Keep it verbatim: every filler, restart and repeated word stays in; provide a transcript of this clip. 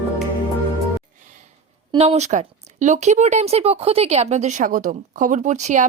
নমস্কার, লক্ষ্মীপুর টাইমসের পক্ষ থেকে আপনাদের স্বাগতম। খবর পড়ছি।